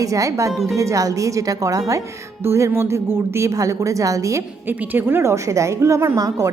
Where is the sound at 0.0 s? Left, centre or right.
Right.